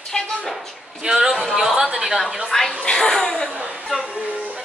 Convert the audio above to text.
최근 매출. 여러분, 여자들이란 이렇습니다.